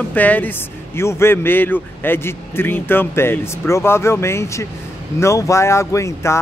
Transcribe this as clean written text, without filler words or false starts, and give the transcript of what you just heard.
Amperes e o vermelho é de 30 amperes. Provavelmente não vai aguentar.